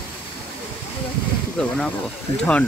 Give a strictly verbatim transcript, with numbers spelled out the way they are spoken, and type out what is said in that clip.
কি করবো, নামবো ঝর্ণা।